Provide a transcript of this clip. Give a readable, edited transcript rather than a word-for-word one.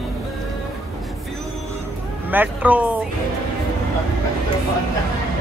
Metro.